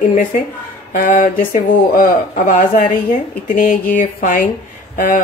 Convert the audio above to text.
इनमें से जैसे वो आवाज़ आ रही है, इतने ये फाइन।